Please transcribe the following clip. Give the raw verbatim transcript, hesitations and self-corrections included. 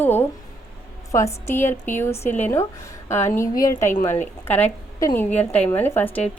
First year P U ಸಿಲೇನೋ new year ಟೈಮಲ್ಲಿ, correct new year ಟೈಮಲ್ಲಿ first year.